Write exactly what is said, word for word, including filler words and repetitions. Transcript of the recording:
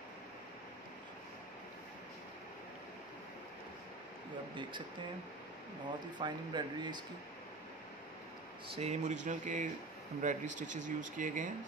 ये आप देख सकते हैं, बहुत ही फाइन एम्ब्रॉयडरी है इसकी। सेम ओरिजिनल के embroidery stitches use किए गए हैं।